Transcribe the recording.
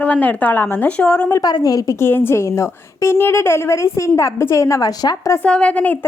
വന്നെടുത്തോളാമെന്ന് ഷോറൂമിൽ പറഞ്ഞേൽപ്പിക്കുകയും ചെയ്യുന്നു. പിന്നീട് delivery scene dub ചെയ്യുന്ന വർഷ പ്രസവവേദന ഇത്ര